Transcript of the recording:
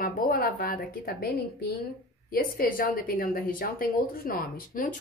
Uma boa lavada aqui, tá bem limpinho. E esse feijão, dependendo da região, tem outros nomes. Muitos